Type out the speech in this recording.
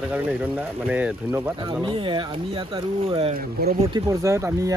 তাৰ কাৰণে হিৰণ দা মানে ধন্যবাদ। আমি ইয়াত আৰু পৰৱৰ্তী পৰ্যায়ত আমি।